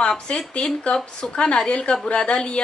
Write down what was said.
माप से 3 कप सूखा नारियल का बुरादा लिया।